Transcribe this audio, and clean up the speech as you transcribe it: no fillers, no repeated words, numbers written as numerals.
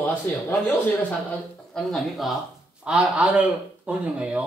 왔어요. 그럼 여기서 이렇게 하는 거 아닙니까? R을 올리는 거예요.